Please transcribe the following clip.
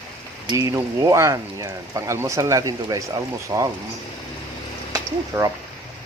Dinuguan. Yan. Pang-almusal natin to, guys. Almusal. Sarap.